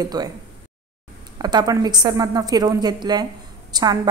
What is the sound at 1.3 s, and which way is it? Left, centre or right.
A woman's voice, centre.